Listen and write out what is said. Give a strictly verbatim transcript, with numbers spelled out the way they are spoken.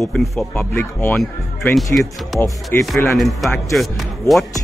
Open for public on twentieth of April, and in fact uh, what